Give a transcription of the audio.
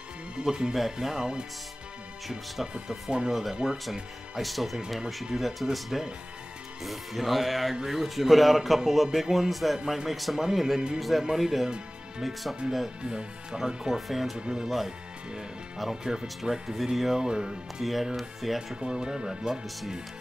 Looking back now, it should have stuck with the formula that works, and I still think Hammer should do that to this day. You know, I agree with you. Put out a couple of big ones that might make some money, and then use that money to make something that, you know, the hardcore fans would really like. Yeah. I don't care if it's direct to video or theatrical or whatever. I'd love to see.